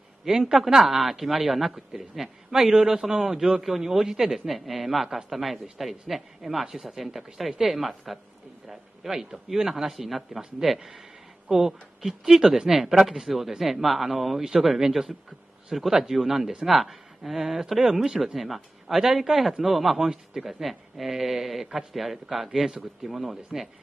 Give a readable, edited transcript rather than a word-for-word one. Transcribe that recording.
厳格な決まりはなくってですね、まあ、いろいろその状況に応じてですね、まあ、カスタマイズしたりですね、まあ、取捨選択したりして、まあ、使っていただければいいというような話になってますんで、こう、きっちりとですね、プラクティスをですね、まあ、一生懸命勉強することは重要なんですが、それはむしろですね、まあ、アジャイル開発の、まあ、本質っていうかですね、価値であるとか原則っていうものをですね、